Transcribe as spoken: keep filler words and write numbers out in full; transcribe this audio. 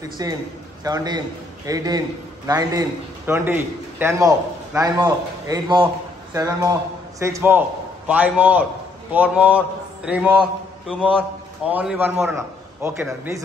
Sixteen, seventeen, eighteen, nineteen, twenty, ten more, nine more, eight more, seven more, six more, five more, four more, three more, two more, only one more అన్న. ఓకేనా? Knees.